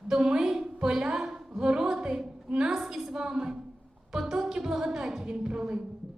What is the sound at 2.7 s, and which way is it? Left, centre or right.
A woman's voice, centre.